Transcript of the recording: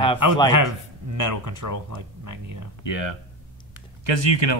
I would have metal control like Magneto. Yeah. Because you can at